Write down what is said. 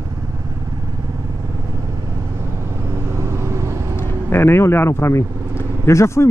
É, nem olharam pra mim. Eu já fui